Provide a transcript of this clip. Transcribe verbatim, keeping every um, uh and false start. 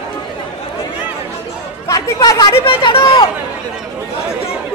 कार्तिक भाई गाड़ी पे चढ़ो।